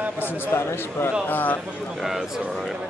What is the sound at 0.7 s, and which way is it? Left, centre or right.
Speech, left.